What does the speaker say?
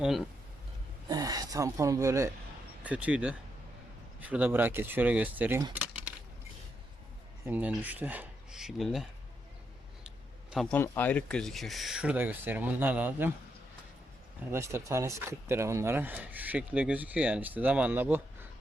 Ön tamponu böyle kötüydü. Şurada braket, şöyle göstereyim. Elimden düştü. Şu şekilde. Tampon ayrık gözüküyor. Şurada göstereyim. Bunlar da alacağım. Arkadaşlar, tanesi 40 lira bunların. Şu şekilde gözüküyor yani işte zamanla bu.